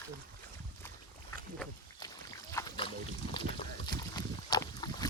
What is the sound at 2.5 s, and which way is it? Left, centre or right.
Boat, centre.